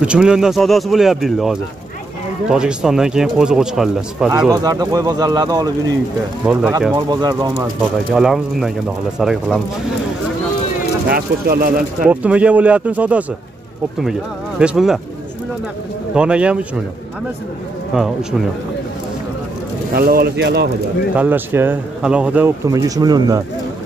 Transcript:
3 milliondan savdosi bo'lyapti deydi hozir. Tojikistondan keyin qo'zi qo'chqorlar sifati zo'r. Har bozorda qo'y bozorlarda olib yuring uka. Bo'ldi aka. Faqat mol bozorida olmas. Xo'p aka, olamiz bundan keyin xudo xohlasa harakat qilamiz. Yaxshi qo'chqorlardan chiqadi. Optimiga bo'lyaptimi savdosi? Optimiga. Nechi puldan? 3 milliondan. Donaga ham 3 million. Hammasini. Ha, 3 million. Tanlab olishga alohida. Tanlashga alohida optimiga 3 milliondan.